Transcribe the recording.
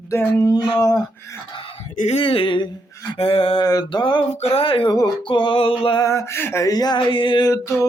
Денно і до краю кола я йду.